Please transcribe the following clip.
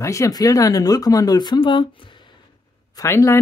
Ich empfehle da eine 0,05er Fineliner.